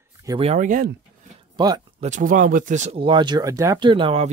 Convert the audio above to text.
Here we are again. But let's move on with this larger adapter. Now,